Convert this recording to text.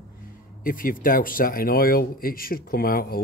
If you've doused that in oil, it should come out a